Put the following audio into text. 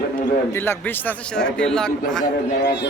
3 লাখ 20 আছে, সেটা 3 লাখ।